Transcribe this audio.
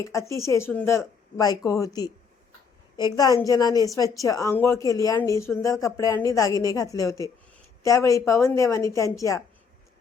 एक अतिशय सुंदर बायको होती. एकदा अंजनाने स्वच्छ आंघोळ केली आणि सुंदर कपडे आणि दागिने घातले होते. त्यावेळी पवनदेवांनी त्यांच्या.